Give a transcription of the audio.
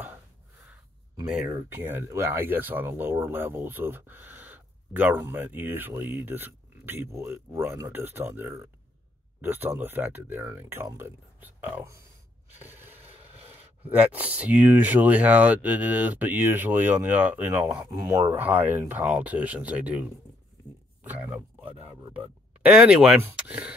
Mayor candidate. Well, I guess on the lower levels of government, usually you just people run just on the fact that they're an incumbent. So that's usually how it is, but usually on the, you know, more high-end politicians, they do kind of whatever. But anyway,